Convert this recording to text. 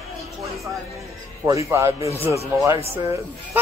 45 minutes. 45 minutes, as my wife said.